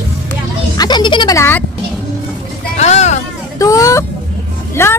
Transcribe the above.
Asan dito na ba lahat? Oh. Two.